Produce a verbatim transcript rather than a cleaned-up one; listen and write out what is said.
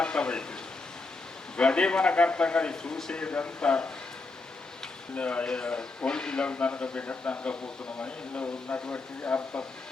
అర్థమవుతుంది. గదే మనకు అర్థం కాదు. చూసేదంతా కోడి పిల్లలు దనక పెట్టినట్టు దనకపోతున్నామని ఇందులో ఉన్నటువంటి అర్థం.